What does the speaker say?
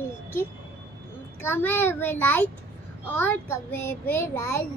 कमे लाइट और कमे लाइट।